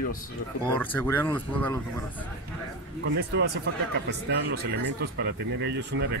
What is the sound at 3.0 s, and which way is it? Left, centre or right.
Speech, right.